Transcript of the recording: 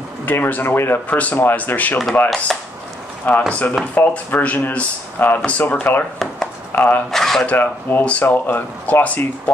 Gamers in a way to personalize their Shield device. So the default version is the silver color, but we'll sell a glossy